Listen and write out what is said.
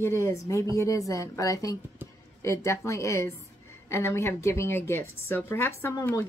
It is, maybe it isn't, but I think it definitely is. And then we have giving a gift. So perhaps someone will